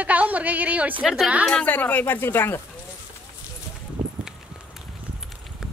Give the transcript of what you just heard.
முருங்கைக்கீரையும் ஒடிச்சிட்டு சரி, போய் பறிச்சுக்கிட்டு வாங்க.